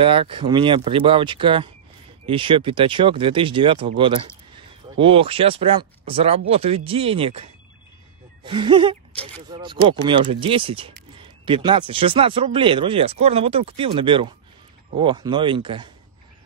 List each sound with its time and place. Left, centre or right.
0.0 s speech: centre
8.5 s speech: centre